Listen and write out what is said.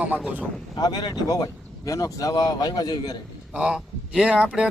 માંગો છો? આ વેરાયટી વવાય, વેનોક્સ જાવા વાયવા જેવી વેરાયટી. હા, જે આપણે.